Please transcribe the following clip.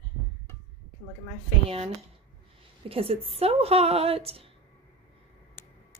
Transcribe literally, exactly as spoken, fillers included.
You can look at my fan because it's so hot.